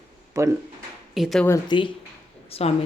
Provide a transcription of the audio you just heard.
पण इथं वरती स्वामी.